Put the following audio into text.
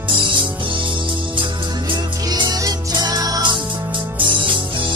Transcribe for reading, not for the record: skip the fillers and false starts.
There's a new kid in town.